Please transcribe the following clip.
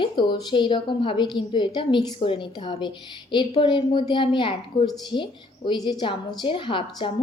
তো সেই রকমভাবে কিন্তু এটা মিক্স করে নিতে হবে। এরপর এর মধ্যে আমি অ্যাড করছি ওই যে চামচের হাফ চামচ।